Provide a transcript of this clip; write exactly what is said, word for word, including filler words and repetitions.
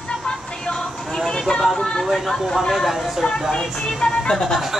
Uh, nagbabagong buhay na po kami dahil sa surf dance.